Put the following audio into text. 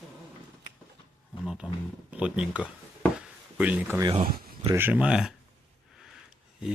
Воно там плотненько пильником його прижимає.